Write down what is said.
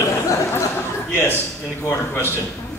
Yes, in the corner, question.